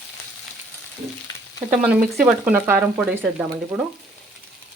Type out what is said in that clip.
అయితే మనం మిక్సీ పట్టుకున్న కారం పొడి వేసేద్దామండి ఇప్పుడు.